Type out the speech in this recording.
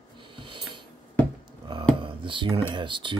This unit has two